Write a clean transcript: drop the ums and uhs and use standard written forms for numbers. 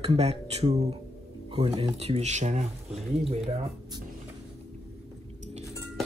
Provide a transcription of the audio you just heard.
Welcome back to Hun TV channel. Leave it up.